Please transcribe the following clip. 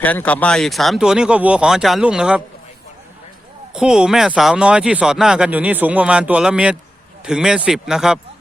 แผนกลับมาอีก3ตัวนี้ก็วัวของอาจารย์ลุงนะครับ คู่แม่สาวน้อยที่สอดหน้ากันอยู่นี่สูงประมาณตัวละเมตรถึงเมตร10นะครับ